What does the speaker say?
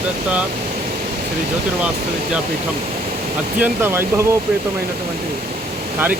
దత్త శ్రీ జ్యోతిర్వాస్తు విద్యాపీఠం అత్యంత వైభవోపేతమైనటువంటి కార్యక్రమం.